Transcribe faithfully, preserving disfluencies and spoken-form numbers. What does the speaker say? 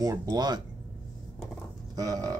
More blunt uh,